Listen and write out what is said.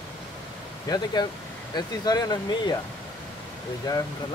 Fíjate que esta historia no es mía, ya es un relato.